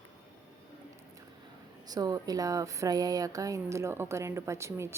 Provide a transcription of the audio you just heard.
So ఇలా fry అయ్యాక ఇందులో ఒక 2 పచ్చిమిర్చి.